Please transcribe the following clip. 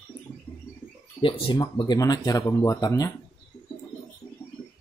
Yuk simak bagaimana cara pembuatannya.